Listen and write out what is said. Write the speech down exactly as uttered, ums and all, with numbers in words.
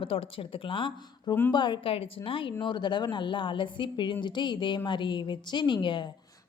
தொடச்சி எடுத்துக்கலாம். ரொம்ப அழுக்காயிடுச்சுன்னா இன்னொரு தடவை நல்லா அலசி பிழிஞ்சிட்டு இதே மாதிரி வச்சு நீங்கள்.